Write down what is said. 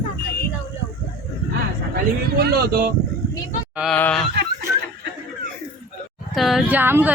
सकाळी मी बोललो होतो. तर जाम.